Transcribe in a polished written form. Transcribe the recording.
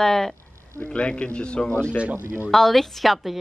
De kleinkindjes zongen waarschijnlijk mooi. Allicht schattiger.